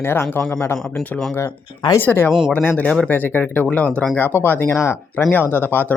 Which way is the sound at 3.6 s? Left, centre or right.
Left.